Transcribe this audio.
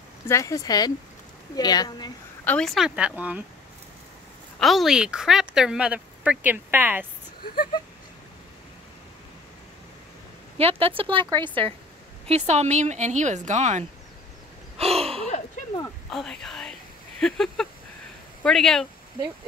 Is that his head? Yeah, down there. Oh, he's not that long. Holy crap, they're motherfreaking fast. Yep, that's a black racer. He saw me and he was gone. Look, chipmunk. Oh my god. Where'd he go?